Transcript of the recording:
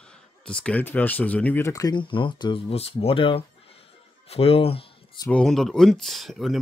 Das Geld werde ich sowieso nie wieder kriegen. Ne? Das, was war der früher? 200 und im